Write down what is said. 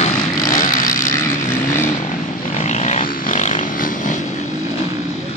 (no speech)